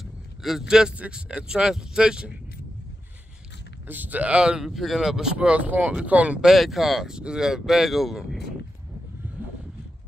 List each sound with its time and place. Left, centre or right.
0.0 s speech: centre
3.8 s speech: right
6.5 s speech: centre